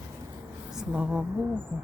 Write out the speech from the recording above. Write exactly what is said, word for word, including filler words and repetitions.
Слава Богу.